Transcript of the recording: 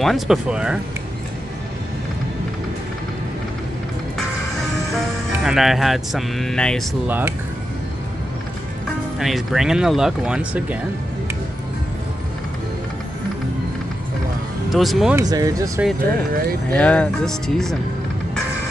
Once before. And I had some nice luck. And he's bringing the luck once again. Those moons, they're just right there. Right there. Yeah, just teasing.